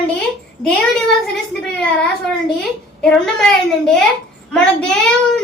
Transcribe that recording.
దేవుని వాక్యం సెలవిస్తుంది ప్రియులారా. చూడండి, ఈ రెండో మాట ఏంటంటే మన దేవుని.